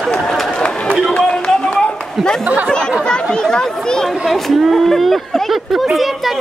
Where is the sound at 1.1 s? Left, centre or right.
Centre.